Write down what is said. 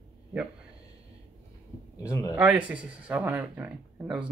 Yep. Isn't there? Oh, yes. I know what you mean. And there was